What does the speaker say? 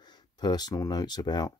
Personal notes about